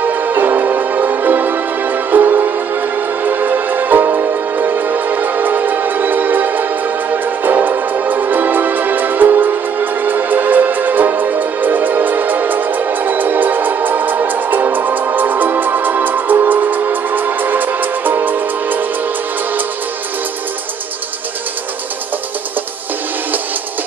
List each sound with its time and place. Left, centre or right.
0.0 s music: right